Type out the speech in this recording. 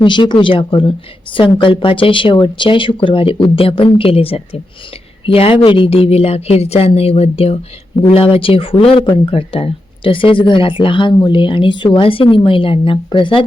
लक्ष्मीची पूजा करून संकल्पाच्या शेवटच्या शुक्रवारी उद्यापन केले जाते. यावेळी देवीला खीरचा नैवेद्य, गुलाबाचे फूल अर्पण करतात. तसेच घरात लहान मुले आणि सुवासिनी महिलांना प्रसाद.